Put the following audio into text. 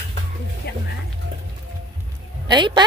Ay, pa.